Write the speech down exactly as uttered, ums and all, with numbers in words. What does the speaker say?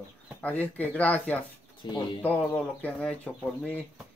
Así es que gracias Sí. por todo lo que han hecho por mí.